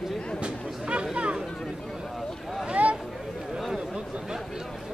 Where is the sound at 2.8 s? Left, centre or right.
Right.